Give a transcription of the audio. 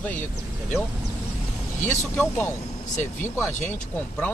Veículo, entendeu? Isso que é o bom. Você vir com a gente comprar.